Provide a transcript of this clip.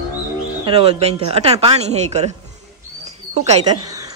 રવત બાંધ્યા અટાણ પાણી હે કરે હુકાય તાર.